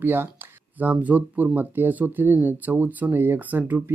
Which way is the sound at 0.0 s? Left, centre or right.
Right.